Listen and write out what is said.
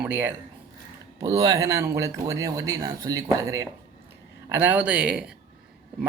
முடியாது. பொதுவாக நான் உங்களுக்கு ஒரே ஒன்றை நான் சொல்லிக் கொள்கிறேன். அதாவது.